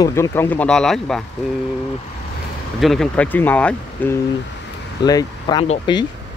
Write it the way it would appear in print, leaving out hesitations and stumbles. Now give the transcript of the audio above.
រថយន្តក្រុងខ្ញុំមកដល់ហើយបាទគឺរថយន្តខ្ញុំត្រូវជិះមកហើយគឺលេខ5-2។